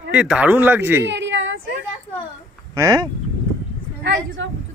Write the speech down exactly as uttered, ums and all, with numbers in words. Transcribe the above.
এই দারুণ লাগছে। হ্যাঁ।